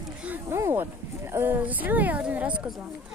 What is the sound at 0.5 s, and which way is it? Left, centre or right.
Speech, right.